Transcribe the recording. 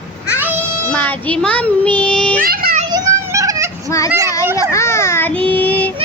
माझी मम्मी, माझी आई आली.